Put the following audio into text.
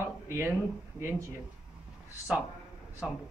连接上部。